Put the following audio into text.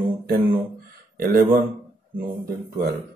No, 10 no, 11 no, then 12.